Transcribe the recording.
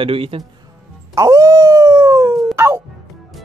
I do, Ethan? Ow! Ow!